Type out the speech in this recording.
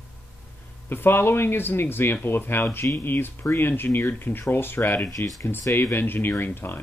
The following is an example of how GE's pre-engineered control strategies can save engineering time.